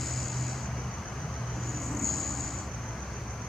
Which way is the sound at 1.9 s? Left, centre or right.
Centre.